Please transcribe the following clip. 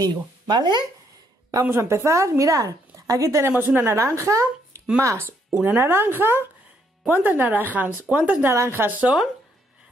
¿Vale? Vamos a empezar. Mirad, aquí tenemos una naranja más una naranja. ¿Cuántas naranjas? ¿Cuántas naranjas son?